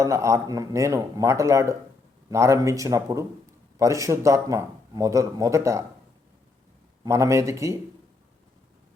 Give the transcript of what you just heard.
నేను మాట్లాడనారంభించినప్పుడు పరిశుద్ధాత్మ మొదట మన మీదకి.